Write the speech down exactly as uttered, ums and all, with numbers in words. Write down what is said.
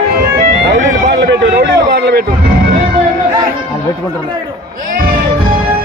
రౌడీలు పాటలు పెట్టు, రౌడీలు పాటలు పెట్టు. పెట్టుకుంటారు.